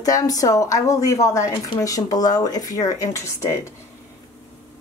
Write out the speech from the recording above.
Them, so I will leave all that information below if you're interested.